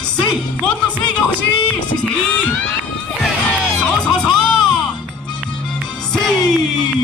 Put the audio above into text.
せい、もっとせいが欲しい。せいせい、そうそうそう、せい。